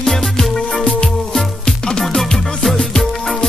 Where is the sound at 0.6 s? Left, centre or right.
Left.